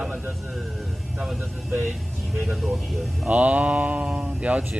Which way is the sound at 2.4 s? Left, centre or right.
Centre.